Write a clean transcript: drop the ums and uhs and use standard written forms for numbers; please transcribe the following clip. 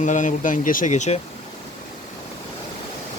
Hani buradan geçe geçe.